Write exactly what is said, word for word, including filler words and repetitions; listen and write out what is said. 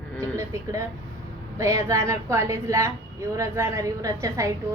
तिकडं तिकडं. भैया जाणार कॉलेजला, युवराज जाणार युवराजच्या साईटवर.